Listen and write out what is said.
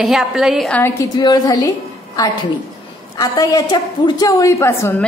हे आपली कितवी ओळ झाली? आठवी. आता याच्या पुढच्या ओळीपासून.